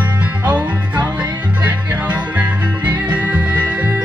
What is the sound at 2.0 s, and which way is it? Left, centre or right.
Music, centre.